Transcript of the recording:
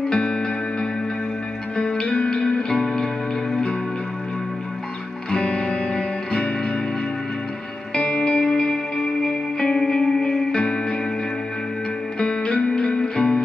(no speech)